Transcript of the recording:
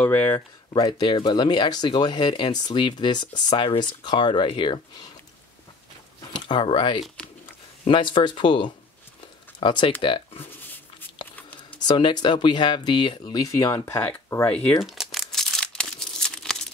Rare right there. But let me actually go ahead and sleeve this Cyrus card right here. All right. Nice first pull. I'll take that. So next up we have the Leafeon pack right here.